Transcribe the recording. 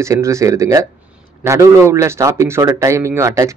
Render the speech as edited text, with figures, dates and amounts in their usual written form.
சென்று சேருதுங்க. நடுவில் உள்ள ஸ்டாப்பிங்ஸோட டைமிங்கும் அட்டாச்.